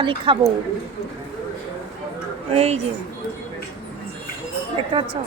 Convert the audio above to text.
খাবো। এই যে দেখতে পাচ্ছ।